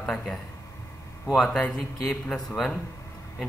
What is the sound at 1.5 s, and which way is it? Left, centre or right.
A man's voice, centre.